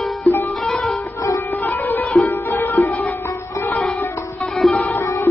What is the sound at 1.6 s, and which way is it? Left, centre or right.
Music, left.